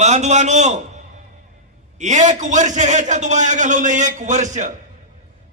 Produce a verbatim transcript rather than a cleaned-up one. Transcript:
बांधवानो, एक वर्ष ह्याच्यात वाया घालवलं, एक वर्ष.